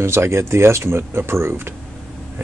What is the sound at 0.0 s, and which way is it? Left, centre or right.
Speech, right.